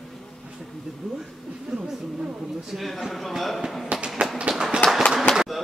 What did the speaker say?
Aż tak widać było? W którą stronę podnosi? Zakończone.